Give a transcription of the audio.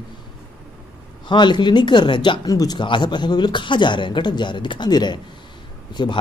हाँ, लेकिन ये नहीं कर रहे हैं जानबूझ का, आधा पैसा को लोग खा जा रहे हैं, गटक जा रहे हैं, दिखा दे रहे हैं। देखिए।